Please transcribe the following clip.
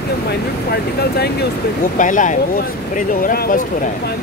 Minute particles आएंगे उस पर। वो पहला है, वो स्प्रे जो हो रहा है फर्स्ट हो रहा है।